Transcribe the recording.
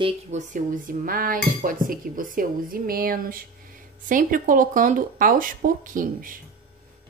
Que você use mais, pode ser que você use menos, sempre colocando aos pouquinhos.